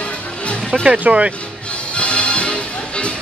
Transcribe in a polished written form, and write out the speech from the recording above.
It's okay, Tori.